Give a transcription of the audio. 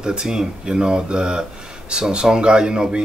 The team, you know, some guy, you know, being.